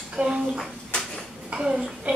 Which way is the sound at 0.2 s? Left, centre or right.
Right.